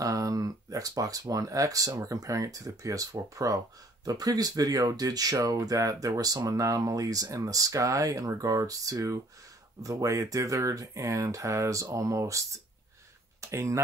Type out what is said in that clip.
On Xbox One X, and we're comparing it to the PS4 Pro. The previous video did show that there were some anomalies in the sky in regards to the way it dithered and has almost a